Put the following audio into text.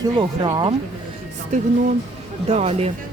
Кілограм стегно. Далі.